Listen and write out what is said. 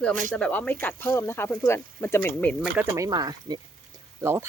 ผื่อมันจะแบบว่าไม่กัดเพิ่มนะคะ เพื่อนๆ มันจะเหม็นๆ มันก็จะไม่มานี่ เรา